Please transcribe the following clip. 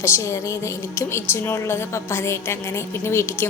അപ്പോൾ ഷെയർ ചെയ്ത് എനിക്കും ഇച്ചുനുള്ളത് പപ്പാതയായിട്ട് അങ്ങനെ പിന്നെ വീട്ടിലേക്ക്.